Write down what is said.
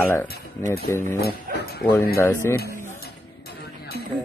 Lawm, nws tias nws ua li ntawd xwb.